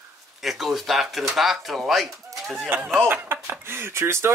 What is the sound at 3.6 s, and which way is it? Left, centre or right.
Speech, right.